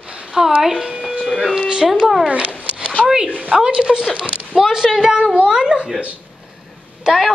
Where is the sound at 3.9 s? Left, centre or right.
Centre.